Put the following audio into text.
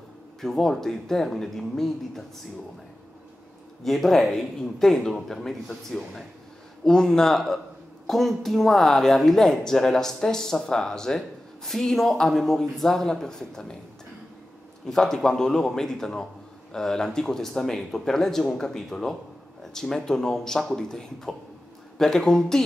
Più volte il termine di meditazione. Gli ebrei intendono per meditazione un continuare a rileggere la stessa frase fino a memorizzarla perfettamente. Infatti quando loro meditano l'Antico Testamento, per leggere un capitolo ci mettono un sacco di tempo, perché continuano.